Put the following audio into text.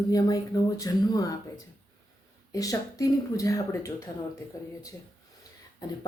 દુનિયામાં એક નવો જન્મ આપે છે. એ શક્તિની પૂજા આપણે ચોથા નોરતે કરીએ છીએ. અને